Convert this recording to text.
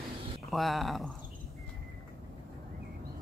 Wow.